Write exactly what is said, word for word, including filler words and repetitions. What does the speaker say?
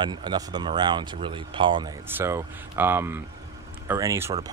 enough of them around to really pollinate. So, um, or any sort of